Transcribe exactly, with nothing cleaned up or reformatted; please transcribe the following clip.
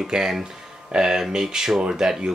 You can uh, make sure that you